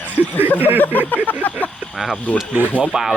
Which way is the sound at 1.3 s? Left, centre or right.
Left.